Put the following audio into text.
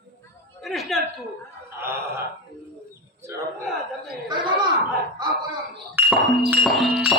கிருஷ்ணன் தூ. ஆஹா, சிறப்பு. தம்பி. சரி மாமா, போய் வாங்க.